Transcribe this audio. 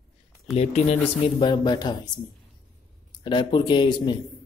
Lieutenant Smith बैठा इसमें, रायपुर के इसमें।